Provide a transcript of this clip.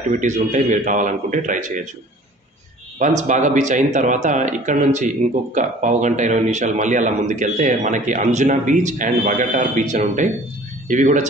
Activities ఉంటాయి, మీరు కావాలనుకుంటే ట్రై చేయొచ్చు. వన్స్ బాగా బీచ్ అయిన తర్వాత ఇక్కడ నుంచి ఇంకొక పావు గంట 20 నిమిషాలు మళ్ళీ అలా ముందుకెళ్తే మనకి Anjuna beach and Vagator beach అని ఉంటాయి. ఇవి కూడా.